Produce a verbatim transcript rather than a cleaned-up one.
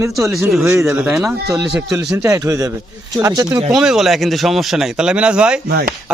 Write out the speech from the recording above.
চল্লিশ ইঞ্চি হয়ে যাবে, তাই না? চল্লিশ একচল্লিশ ইঞ্চি হাইট হয়ে যাবে। আচ্ছা, তুমি কমে বলো এক ইঞ্চি, সমস্যা নাই। তাহলে মিনাজ ভাই। ভাই।